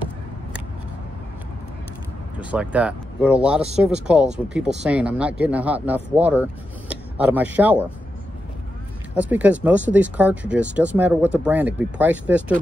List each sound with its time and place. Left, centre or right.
2.3 s speech: centre
9.1 s speech: centre